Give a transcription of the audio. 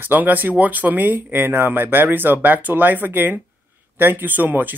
As long as it works for me and my batteries are back to life again, thank you so much.